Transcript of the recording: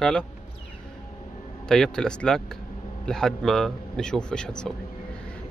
تيبت الاسلاك لحد ما نشوف إيش هنسوي.